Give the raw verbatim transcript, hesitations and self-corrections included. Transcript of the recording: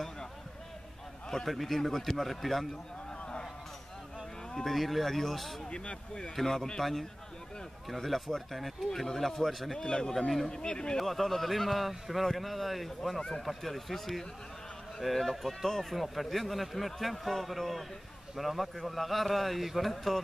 Por permitirme continuar respirando y pedirle a Dios que nos acompañe, que nos dé la fuerza en este, que nos dé la fuerza en este largo camino. A todos los de Lima, primero que nada, y bueno, fue un partido difícil, eh, nos costó, fuimos perdiendo en el primer tiempo, pero menos mal que con la garra y con esto.